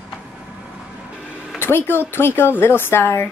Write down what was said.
Twinkle, twinkle, little star.